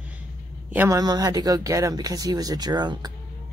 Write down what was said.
Yeah, my mom had to go get him because he was a drunk.